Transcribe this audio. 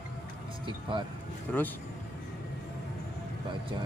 Istighfar. Terus baca.